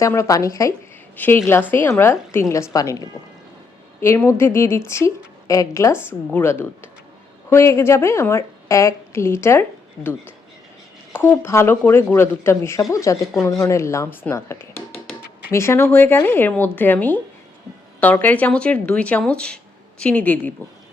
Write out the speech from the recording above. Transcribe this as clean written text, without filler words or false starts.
আমরা পানি খাই, সেই গ্লাসেই আমরা 3 গ্লাস পানি নেব। এর মধ্যে দিয়ে দিচ্ছি 1 গ্লাস গুঁড়া দুধ। হয়ে যাবে আমার 1 লিটার দুধ। খুব ভালো করে গুঁড়া দুধটা মিশাবো যাতে কোনো ধরনের লাম্পস না থাকে। মেশানো হয়ে গেলে এর মধ্যে আমি তরকারি চামচের 2 চামচ চিনি দিয়ে দিব।